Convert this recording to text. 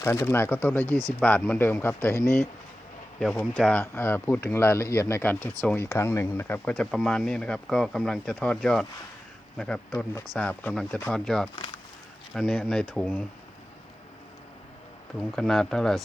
การจำหน่ายก็ต้นละ 20 บาทเหมือนเดิมครับ แต่ทีนี้ เดี๋ยวผมจะพูดถึงรายละเอียดในการจัดส่งอีกครั้งหนึ่งนะครับ ก็จะประมาณนี้นะครับ ก็กำลังจะทอดยอด นะครับ ต้นผักสาบกำลังจะทอดยอด อันนี้ในถุง ขนาดเท่าไหร่